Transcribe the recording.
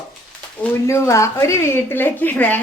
ഉലുവ ഒരു വീട്ടിലേക്ക്.